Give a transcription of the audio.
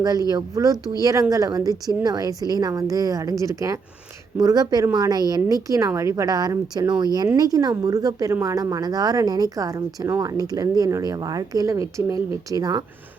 எவ்வளோ துயரங்களை வந்து சின்ன வயசுலேயே நான் வந்து அடைஞ்சிருக்கேன். முருகப்பெருமானை என்றைக்கு நான் வழிபட ஆரம்பித்தேனோ, என்றைக்கு நான் முருகப்பெருமானை மனதார நினைக்க ஆரம்பித்தேனோ, அன்றைக்கிலேருந்து என்னுடைய வாழ்க்கையில் வெற்றி மேல் வெற்றி தான்.